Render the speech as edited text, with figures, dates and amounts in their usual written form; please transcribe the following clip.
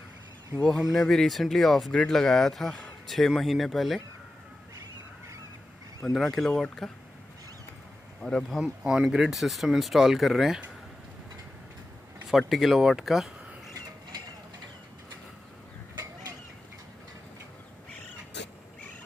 वो हमने अभी recently off grid लगाया था 6 महीने पहले, 15 किलोवाट का, और अब हम on grid system install कर रहे हैं 40 किलोवाट का।